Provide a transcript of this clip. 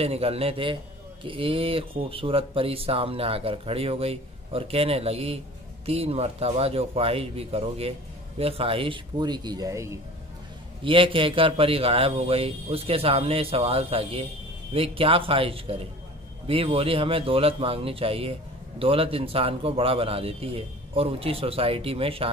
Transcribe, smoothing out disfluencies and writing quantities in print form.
निकलने थे कि एक खूबसूरत परी सामने आकर खड़ी हो गई और कहने लगी, 3 मर्तबा जो ख्वाहिश भी करोगे वह ख्वाहिश पूरी की जाएगी। यह कहकर परी गायब हो गई। उसके सामने सवाल था कि वे क्या ख्वाहिश करें। बीवी बोली, हमें दौलत मांगनी चाहिए, दौलत इंसान को बड़ा बना देती है और ऊंची सोसाइटी में शामिल।